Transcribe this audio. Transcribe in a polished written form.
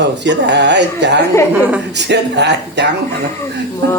เสียดายจัง เสียดายจังนะ บ่